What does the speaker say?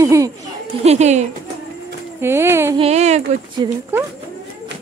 হ্যাঁ হ্যাঁ করছে দেখো।